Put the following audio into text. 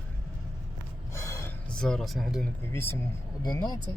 Зараз на годиннику 8:11.